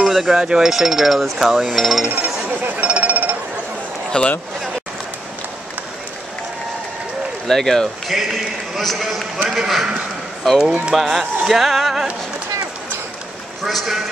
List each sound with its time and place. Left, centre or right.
0.0 s a sound: centre
0.4 s speech: centre
2.0 s chatter: right
2.8 s a sound: right
4.1 s a man's voice: left
7.4 s speech: centre
8.1 s speech: centre
11.0 s speech: centre
13.7 s speech: centre